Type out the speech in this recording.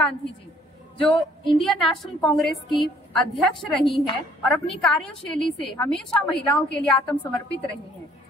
गांधी जी जो Indian national Congress की अध्यक्ष रही हैं और अपनी कार्यशैली से हमेशा महिलाओं के लिए आत्मसमर्पित रही हैं।